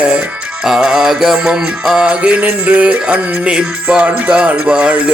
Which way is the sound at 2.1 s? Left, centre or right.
Right.